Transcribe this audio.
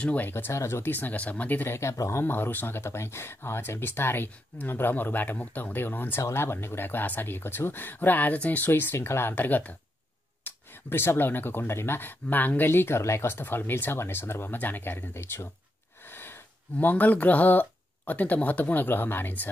बुझ्नुभएको छ र ज्योतिषसँग सम्बन्धित रहेका भ्रमहरूसँग तपाईँ चाहिँ बिस्तारै भ्रमहरूबाट मुक्त हुँदै हुनुहुन्छ होला भन्ने कुराको आशा लिएको छु। र आज चाहिँ सोही श्रृङ्खला अन्तर्गत वृषभ लग्नको कुण्डलीमा माङ्गलिकहरूलाई कस्तो फल मिल्छ भन्ने सन्दर्भमा जानकारी दिँदैछु। मङ्गल ग्रह अत्यन्त महत्त्वपूर्ण ग्रह मानिन्छ।